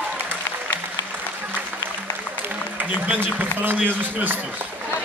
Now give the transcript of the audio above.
Niech będzie pochwalony Jezus Chrystus.